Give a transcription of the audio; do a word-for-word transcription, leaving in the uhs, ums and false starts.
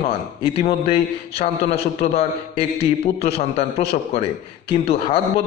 হন। ইতিমধ্যেই সান্ত্বনা সূত্রধর একটি পুত্র সন্তান প্রসব করে, কিন্তু হাত।